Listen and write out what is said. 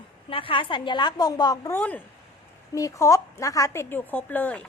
นะคะ สัญลักษณ์บ่งบอกรุ่น มีครบนะคะ ติดอยู่ครบเลย